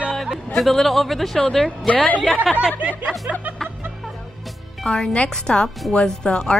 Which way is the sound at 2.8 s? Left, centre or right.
Right.